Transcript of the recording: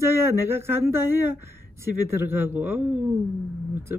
자야 내가 간다 해야 집에 들어가고. 아우 좀.